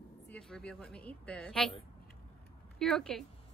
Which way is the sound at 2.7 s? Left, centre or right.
Centre.